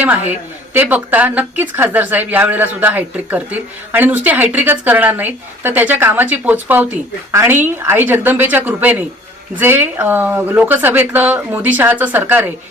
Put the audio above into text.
आहे ते बघता नक्कीच खासदार साहेब यावेळेला सुद्धा हायट्रिक करतील आणि नुसती हायट्रिकच करणार नाहीत, तर त्याच्या कामाची पोचपावती आणि आई जगदंबेच्या कृपेने जे लोकसभेतलं मोदी शहाचं सरकार आहे.